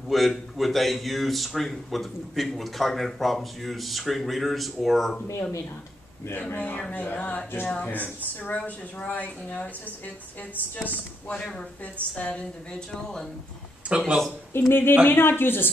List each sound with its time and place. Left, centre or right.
0.1 s a man's voice: centre
6.5 s speech: left
7.2 s a woman's voice: left
7.8 s a woman's voice: left
12.9 s speech: centre
13.8 s speech: right
14.5 s speech: left